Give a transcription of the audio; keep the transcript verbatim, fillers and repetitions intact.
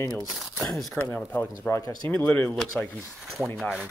Daniels is currently on the Pelicans broadcast team. He literally looks like he's twenty-nine.